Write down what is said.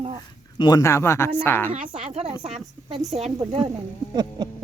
มวลน้ำมหาศาล มวลน้ำมหาศาลเขาได้สามเป็นแสนบุญเด้อนั่น